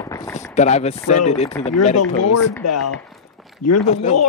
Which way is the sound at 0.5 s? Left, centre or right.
Centre.